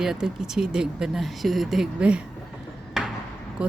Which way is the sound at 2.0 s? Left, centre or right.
Right.